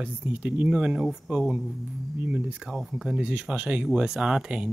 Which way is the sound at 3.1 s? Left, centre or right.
Centre.